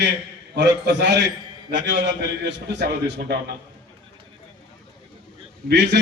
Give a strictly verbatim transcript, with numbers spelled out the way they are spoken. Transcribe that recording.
మరొక్కసారి ధన్యవాదాలు తెలియజేసుకుంటూ సెలవు తీసుకుంటా ఉన్నాం. బీజేపీ.